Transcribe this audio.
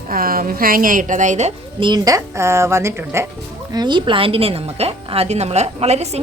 Hang ആയിട്ട്, അതായത് നീണ്ട് വന്നിട്ടുണ്ട്. ഈ പ്ലാന്റിനെ നമുക്ക് ആദ്യം നമ്മൾ വളരെ